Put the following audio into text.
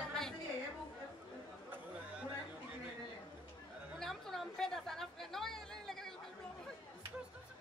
Hebu kuna nini kinaendelea? Kuna mtu nampenda sana.